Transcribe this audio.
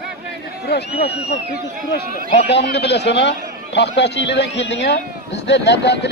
Kurash, kurash, inson, tez kurash. Hokamingni bilasan-a? Paxtachi ilidan kelding-a? Bizda.